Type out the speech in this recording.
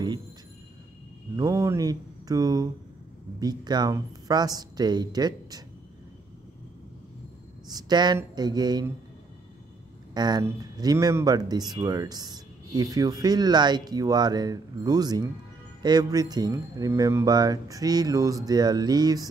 It. No need to become frustrated. Stand again and remember these words. If you feel like you are losing everything, remember trees lose their leaves.